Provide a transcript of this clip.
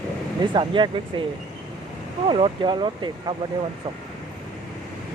นี่สามแยกบิ๊กซี โอ้รถเยอะรถติดครับวันนี้วันศุกร์